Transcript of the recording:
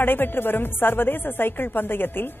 நடைபெற்று வரும் சர்வதேச சைக்கிள் பந்தயத்தில்